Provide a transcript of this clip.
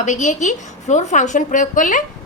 হবে গিয়ে কি, ফ্লোর ফাংশন প্রয়োগ করলে।